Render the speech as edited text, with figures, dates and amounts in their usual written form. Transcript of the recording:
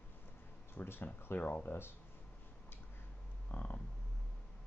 So we're just going to clear all this.